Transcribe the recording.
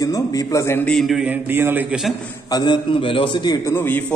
B plus N D into D എന്നുള്ള equation. അതിനകത്ത് നിന്ന് വെലോസിറ്റി കിട്ടുന്നു. വി.